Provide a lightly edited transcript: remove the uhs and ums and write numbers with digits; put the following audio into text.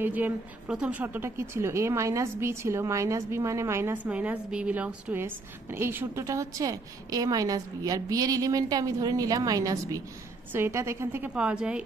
এই যে প্রথম শর্তটা কি ছিল? এ মাইনাস বি ছিল। মাইনাস বি মানে minus minus b belongs to S, মানে এই শর্তটা হচ্ছে এ মাইনাস বি, আর বি এর এলিমেন্টটা আমি ধরে নিলাম minus B. So এটা এখান থেকে পাওয়া যায়।